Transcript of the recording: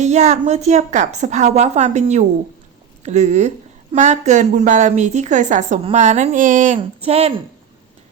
ยากเมื่อเทียบกับสภาวะความเป็นอยู่ หรือมากเกินบุญบารมีที่เคยสะสมมานั่นเอง เช่น